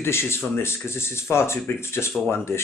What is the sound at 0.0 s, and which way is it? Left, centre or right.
Speech, left.